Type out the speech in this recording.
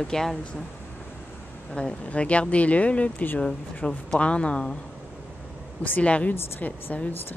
Local, ça. Regardez-le, là, puis je vais vous prendre en... Ou c'est la rue du Trésor.